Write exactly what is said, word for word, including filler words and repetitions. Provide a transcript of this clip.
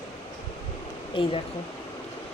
এই দেখো।